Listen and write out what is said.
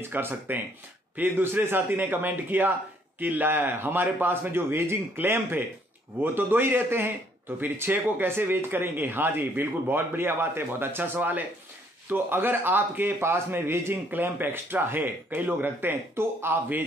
कर सकते हैं। फिर दूसरे साथी ने कमेंट किया कि हमारे पास में जो वेजिंग क्लैंप है वो तो दो ही रहते हैं, तो फिर 6 को कैसे वेज करेंगे? हाँ जी बिल्कुल, बहुत बढ़िया बात है, बहुत अच्छा सवाल है। तो अगर आपके पास में waging clamp extra है, कई लोग रखते हैं, तो आप वेज